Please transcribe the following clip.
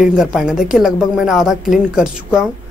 कर पाएंगे। देखिए लगभग मैंने आधा क्लीन कर चुका हूँ।